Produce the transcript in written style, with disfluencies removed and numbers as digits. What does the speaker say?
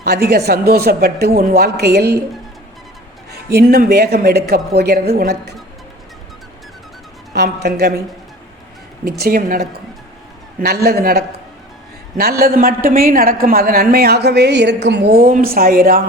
அதிக சந்தோஷப்பட்டு உன் வாழ்க்கையில் இன்னும் வேகம் எடுக்கப் போகிறது உனக்கு. ஆம் தங்கமே, நிச்சயம் நடக்கும். நல்லது நடக்கும். நல்லது மட்டுமே நடக்கும். அது நன்மையாகவே இருக்கும். ஓம் சாய்ராம்.